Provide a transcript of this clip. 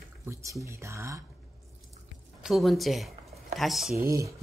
묻힙니다. 두 번째 다시.